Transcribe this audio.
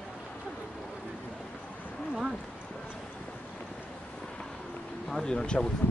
Oggi non c'è questo.